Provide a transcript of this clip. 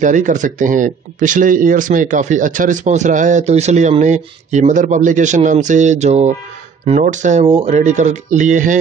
तैयारी कर सकते हैं। पिछले ईयर्स में काफ़ी अच्छा रिस्पांस रहा है, तो इसलिए हमने ये मदर पब्लिकेशन नाम से जो नोट्स हैं वो रेडी कर लिए हैं।